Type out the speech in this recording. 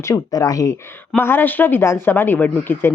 उत्तर आहे. महाराष्ट्र विधानसभा निवडणुकीचे.